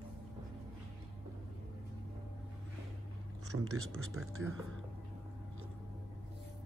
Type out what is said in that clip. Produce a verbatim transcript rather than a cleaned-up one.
From this perspective.